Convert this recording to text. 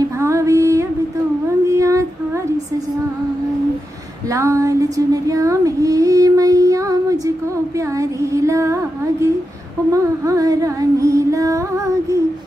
भावे अब तो अंगिया थारी सजाए। लाल चुनरिया में मैया मुझको प्यारी लागे, ओ महारानी लागे।